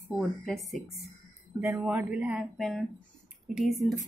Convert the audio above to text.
4 plus 6. Then what will happen? It is in the